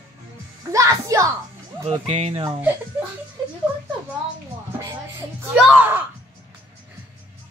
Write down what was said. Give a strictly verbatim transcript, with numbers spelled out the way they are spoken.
Glacier! Volcano. You got the wrong one. Yeah!